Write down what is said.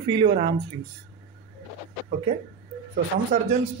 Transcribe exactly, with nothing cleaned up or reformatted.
Feel your hamstrings. Okay, so some surgeons.